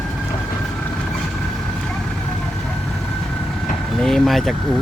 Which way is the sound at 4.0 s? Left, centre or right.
Centre.